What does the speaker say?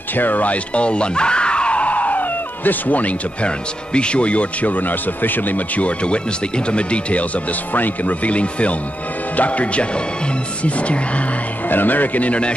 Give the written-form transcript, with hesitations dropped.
Terrorized all London. This warning to parents, be sure your children are sufficiently mature to witness the intimate details of this frank and revealing film, Dr. Jekyll and Sister Hyde. An American International.